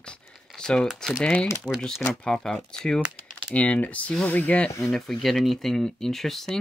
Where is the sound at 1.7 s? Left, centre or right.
Centre.